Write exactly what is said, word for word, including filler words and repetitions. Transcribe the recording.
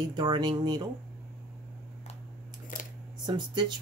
Darning needle, some stitch